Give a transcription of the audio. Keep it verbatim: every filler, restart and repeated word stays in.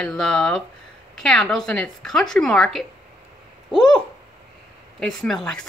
Love candles, and it's Country Market. Ooh, they smell like